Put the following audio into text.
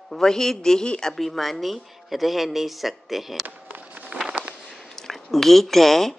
वही देही अभिमानी रह नहीं सकते हैं। गीत है।